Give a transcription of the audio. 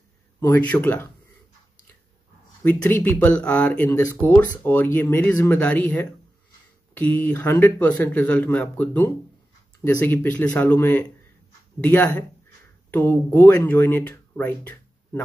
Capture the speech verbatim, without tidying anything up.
Mohit Shukla. We three people are in this course और ये मेरी जिम्मेदारी है कि hundred percent result मैं आपको दूं, जैसे कि पिछले सालों में दिया है। तो go and join it right.